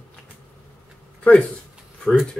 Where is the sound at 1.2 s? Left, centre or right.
Centre.